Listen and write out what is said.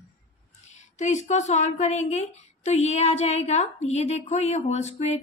तो इसको सॉल्व करेंगे तो ये आ जाएगा, ये देखो ये होल स्क्वायर।